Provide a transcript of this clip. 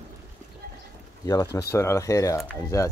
يلا تمسون على خير يا عنزات.